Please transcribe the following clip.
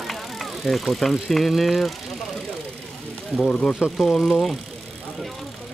Ecco Tansini, Borgo Satollo.